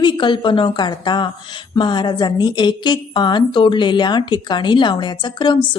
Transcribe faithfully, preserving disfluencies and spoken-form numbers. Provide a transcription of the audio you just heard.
विकल्प न काढता महाराजांनी एक एक पान तोडलेल्या ठिकाणी लावण्याचा क्रम सुरू.